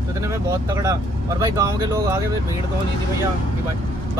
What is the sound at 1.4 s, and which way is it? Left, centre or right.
Speech, centre.